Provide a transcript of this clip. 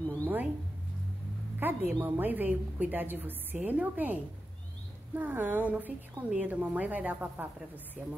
Mamãe? Cadê? Mamãe veio cuidar de você, meu bem? Não, não fique com medo. Mamãe vai dar papá pra você.